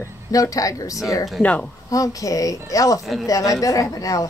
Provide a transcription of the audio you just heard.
No tigers here. No. Okay, elephant then. I better have an elephant.